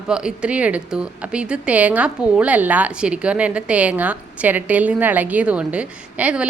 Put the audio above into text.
അപ്പോൾ ഇത്രയും എടുത്തു. അപ്പോൾ ഇത് തേങ്ങ പൂളല്ല, ശരിക്കും പറഞ്ഞാൽ എന്റെ തേങ്ങ ചിരട്ടയിൽ നിന്ന് ഇളകിയത് കൊണ്ട് ഞാൻ ഇതുപോലെ.